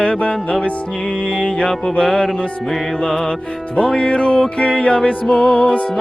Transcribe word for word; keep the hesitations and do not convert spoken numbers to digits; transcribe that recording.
Тебе навесні я повернусь, мила, твої руки я візьму.